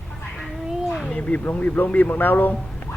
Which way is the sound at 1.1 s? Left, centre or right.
Left.